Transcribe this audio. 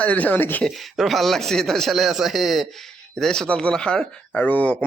মানে কি তোৰ ভাল লাগছে, তই চালে আছা। সেই এতিয়া এই চোতাল তোলা সাৰ আৰু।